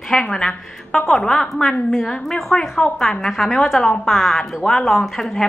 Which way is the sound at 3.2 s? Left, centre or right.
Centre.